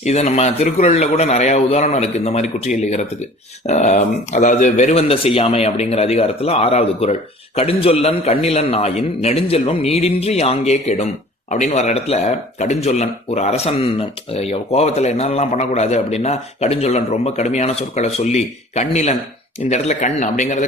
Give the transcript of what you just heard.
இது நம்ம திருக்குறள்ல கூட நிறைய உதாரணம் இருக்கு இந்த மாதிரி குற்றியல் இகரத்துக்கு. அதாவது வெறுவந்த செய்யாமை அப்படிங்கிற அதிகாரத்துல 6வது குறள், கடுஞ்சொல்லன் கண்ணிலன் நாயின் நெடுஞ்செல்வம் நீடின்றி யாங்கே கெடும் அப்படின்னு வர இடத்துல கடுஞ்சொல்லன், ஒரு அரசன் கோபத்துல என்னெல்லாம் பண்ணக்கூடாது அப்படின்னா கடுஞ்சொல்லன் ரொம்ப கடுமையான சொற்களை சொல்லி, கண்ணிலன், இந்த இடத்துல கண் அப்படிங்கறது